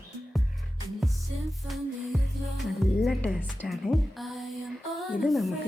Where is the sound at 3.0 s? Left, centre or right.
Centre.